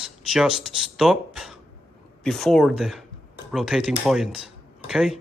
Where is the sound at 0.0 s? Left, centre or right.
Centre.